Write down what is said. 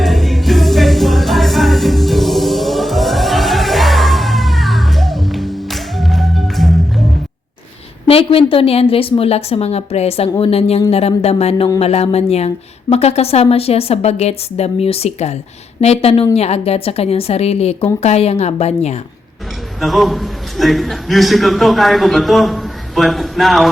Naikwento ni Andres Muhlach sa mga press ang una niyang naramdaman noong malaman niyang makakasama siya sa Bagets the Musical. Naitanong niya agad sa kanyang sarili kung kaya nga ba niya. Nako, like, musical to, kaya ko ba to? But now,